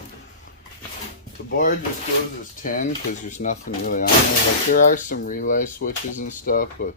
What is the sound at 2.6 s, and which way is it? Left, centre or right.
Speech, left.